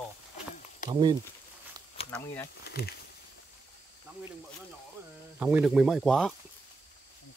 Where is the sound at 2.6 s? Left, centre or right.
Left.